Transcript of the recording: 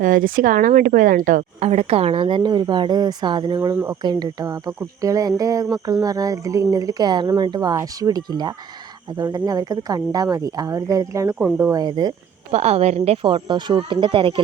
Just കാണാൻ വേണ്ടി പോയതാണ് കേട്ടോ. അവിടെ കാണാൻ തന്നെ ഒരുപാട് സാധനങ്ങളും ഒക്കെ ഉണ്ട് കേട്ടോ. അപ്പോൾ കുട്ടികൾ, എന്റെ മക്കളെന്ന് പറഞ്ഞാൽ ഇതിൽ ഇന്നതിൽ കയറണം പറഞ്ഞിട്ട് വാശി പിടിക്കില്ല. അതുകൊണ്ട് തന്നെ അവർക്കത് കണ്ടാൽ മതി, ആ ഒരു തരത്തിലാണ് കൊണ്ടുപോയത്. അപ്പോൾ അവരുടെ ഫോട്ടോഷൂട്ടിന്റെ തിരക്കിൽ.